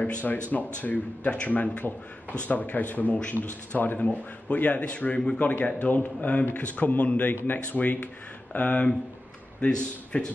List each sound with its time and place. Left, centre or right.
0.0 s a man's voice: left